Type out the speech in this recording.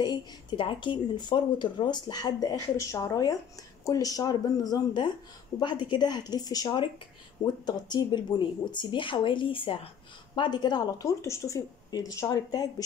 تدعكي من فروة الراس لحد آخر الشعراية، كل الشعر بالنظام ده. وبعد كده هتلفي شعرك وتغطيه بالبونيه وتسيبيه حوالي ساعة. بعد كده على طول تشطفي الشعر بتاعك.